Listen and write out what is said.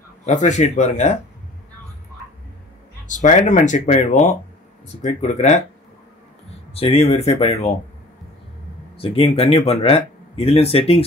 Refresh rate பாருங்கள். Spiderman check பண்ணிடுவோம். So quick கொடுக்குறேன். ஸோ இதையும் வெரிஃபை பண்ணிடுவோம். So game continue பண்ணுறேன். இதுலேயும் செட்டிங்ஸ்.